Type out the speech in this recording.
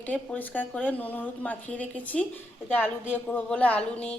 কেটে পরিষ্কার করে নুন হলুদ মাখিয়ে রেখেছি। এটা আলু দিয়ে করবো বলে আলু নিয়ে।